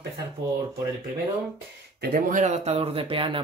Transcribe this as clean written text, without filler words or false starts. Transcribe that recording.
Empezar por el primero. Tenemos el adaptador de peana.